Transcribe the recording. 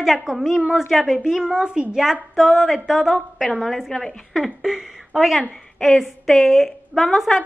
Ya comimos, ya bebimos y ya todo de todo, pero no les grabé. Oigan, vamos a